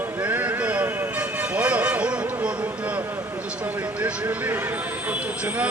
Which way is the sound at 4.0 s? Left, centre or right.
Right.